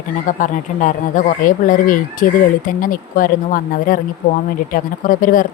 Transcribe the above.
ചേട്ടനൊക്കെ പറഞ്ഞിട്ടുണ്ടായിരുന്നത്. കുറേ പിള്ളേർ വെയിറ്റ് ചെയ്ത് വെളിയിൽ തന്നെ നിൽക്കുമായിരുന്നു, വന്നവർ ഇറങ്ങി പോകാൻ വേണ്ടിയിട്ട്. അങ്ങനെ കുറേ പേര്.